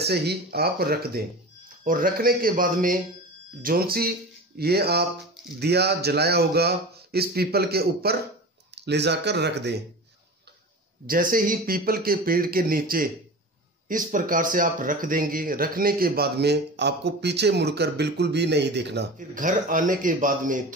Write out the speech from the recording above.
ऐसे ही आप रख दें और रखने के बाद में जोनसी ये आप दिया जलाया होगा इस पीपल के ऊपर ले जाकर रख दें। जैसे ही पीपल के पेड़ के नीचे इस प्रकार से आप रख देंगे, रखने के बाद में आपको पीछे मुड़कर बिल्कुल भी नहीं देखना। फिर घर आने के बाद में।